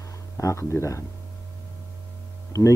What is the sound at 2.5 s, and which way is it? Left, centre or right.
Speech, left.